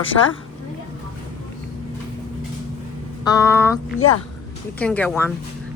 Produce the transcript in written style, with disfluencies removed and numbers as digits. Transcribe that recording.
Proszę? Yeah, you can get one.